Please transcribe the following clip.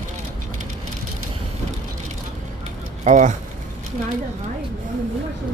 Aber Nein, nein.